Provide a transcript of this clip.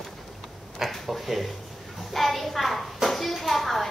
อ่ะโอเค สวัสดีค่ะ ชื่อแพรค่ะ